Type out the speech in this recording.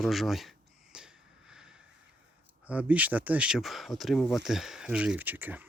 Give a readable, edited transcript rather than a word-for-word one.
Врожай, а більш на те, щоб отримувати живчики.